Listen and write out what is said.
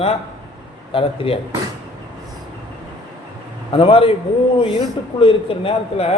தலை தெரியாது. அந்த மாதிரி மூணு இருட்டுக்குள்ளே இருக்கிற நேரத்தில்.